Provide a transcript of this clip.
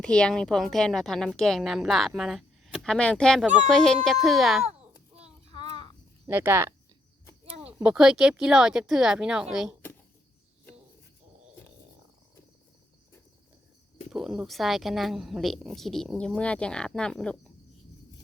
เทียงนี่พอของแทนว่าถ้าน้ำแกงน้ำลาบมานะถ้าแม่ของแทนเพิ่นบ่เคยเห็นจักเทื่อ แล้วก็ บ่เคยเก็บกิโลจักเทื่อพี่น้องเอ้ย ผู้ลูกชายก็นั่งเล่นขี้ดินอยู่เมื่อจังอาบน้ำลูก